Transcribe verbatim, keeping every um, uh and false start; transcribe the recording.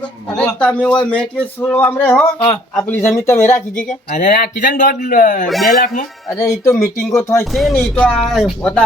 અરે તમે હોય મેટી છોડવા રે હો. હા. આ પેલી જમીન તમે રાખી છે કે? અરે આ કીધા ને દોઢ બે લાખમાં. અરે એ તો મીટિંગો થાય છે ને, એ તો આ બધા.